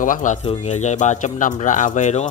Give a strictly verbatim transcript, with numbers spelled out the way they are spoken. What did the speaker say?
Các bác là thường dây ba chấm năm ra a vê đúng không?